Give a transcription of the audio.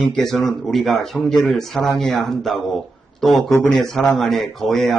주님께서는 우리가 형제를 사랑해야 한다고 또 그분의 사랑 안에 거해야